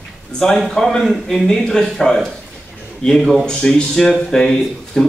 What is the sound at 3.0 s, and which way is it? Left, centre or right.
A man's voice, centre.